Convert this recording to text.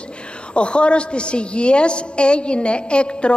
Ο χώρος της υγείας έγινε.